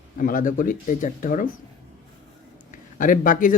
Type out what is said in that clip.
আমি আলাদা করি এই চারটা হরফ। আর বাকি যে